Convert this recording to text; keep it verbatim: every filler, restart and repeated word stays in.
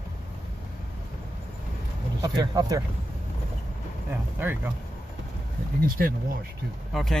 Up there, up there. Yeah, there you go. You can stay in the wash too. Okay.